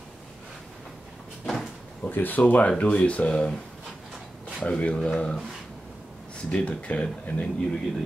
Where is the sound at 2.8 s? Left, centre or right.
Left.